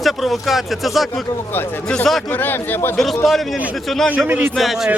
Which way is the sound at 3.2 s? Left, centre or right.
Centre.